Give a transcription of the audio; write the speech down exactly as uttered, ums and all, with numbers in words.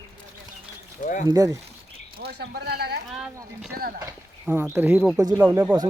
द्या ते. हां, तर ही रोपं जी लावल्यापासून.